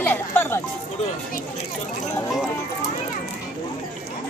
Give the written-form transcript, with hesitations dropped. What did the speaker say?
ಇಲ್ಲ, ಪರವಾಗಿಲ್ಲ.